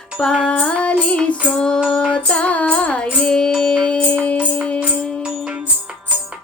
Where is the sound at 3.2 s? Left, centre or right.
Centre.